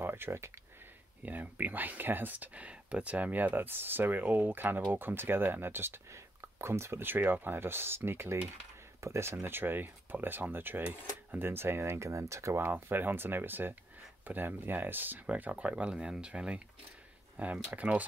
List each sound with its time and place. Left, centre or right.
0.0 s a sound: right
1.2 s speech: right
12.6 s speech: right